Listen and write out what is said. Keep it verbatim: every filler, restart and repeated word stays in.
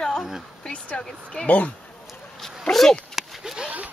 But he still gets scared. Boom. So.